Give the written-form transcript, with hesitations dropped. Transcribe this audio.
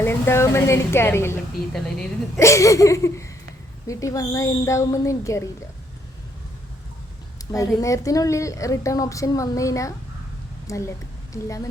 എന്താവുമെന്ന് എനിക്കറിയില്ല. കുട്ടി തളരരുത്. വീട്ടിൽ വന്നാൽ എന്താവുമെന്ന് എനിക്കറിയില്ല. വൈകുന്നേരത്തിനുള്ളിൽ റിട്ടേൺ ഓപ്ഷൻ വന്നു കഴിഞ്ഞാൽ നല്ലത്, ഇല്ലാന്ന്.